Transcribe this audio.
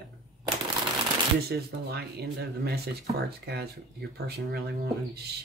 This is the light end of the message cards, guys. Your person really wanting to